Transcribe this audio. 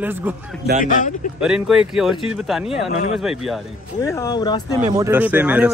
Let's go. Done है। और इनको एक और चीज़ बतानी है, अनोनिमस भाई भी आ रहे हैं। ओए हाँ, वो रास्ते में, मोटर रास्ते में।